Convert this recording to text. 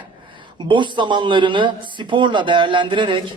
Boş zamanlarını sporla değerlendirerek.